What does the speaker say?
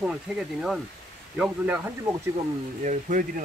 통을 캐게 되면 여기도 내가 한 주먹 지금 보여드리는.